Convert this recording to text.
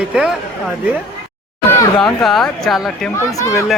అయితే అది ఇప్పుడు దాకా చాలా టెంపుల్స్కి వెళ్ళాను.